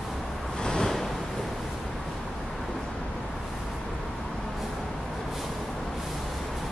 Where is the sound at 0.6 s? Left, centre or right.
Centre.